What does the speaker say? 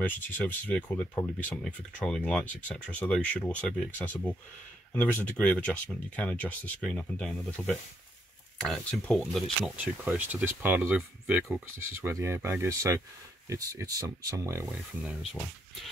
Emergency services vehicle, there'd probably be something for controlling lights, etc. So those should also be accessible. And there is a degree of adjustment. You can adjust the screen up and down a little bit. It's important that it's not too close to this part of the vehicle because this is where the airbag is, so it's some way away from there as well.